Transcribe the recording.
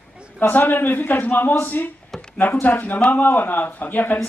Kasame nimefika Jumamosi, nakuta akina mama wanafagia kanisa.